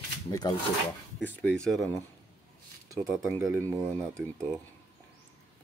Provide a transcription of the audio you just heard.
May kalso pa. Spacer, ano. So tatanggalin muna natin to.